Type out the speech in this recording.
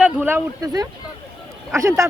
ধুলা উঠতেছে, আসেন।